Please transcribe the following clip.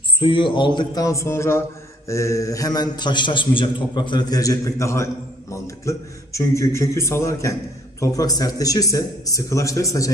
Suyu aldıktan sonra hemen taşlaşmayacak toprakları tercih etmek daha mantıklı. Çünkü kökü salarken toprak sertleşirse, sıkılaştırırsa.